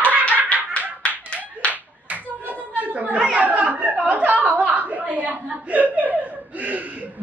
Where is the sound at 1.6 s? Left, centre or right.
Left.